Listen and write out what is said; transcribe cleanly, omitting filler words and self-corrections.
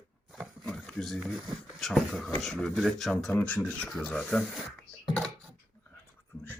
Evet, bizi bir çanta karşılıyor. Direkt çantanın içinde çıkıyor zaten. Evet, kutunun içinde.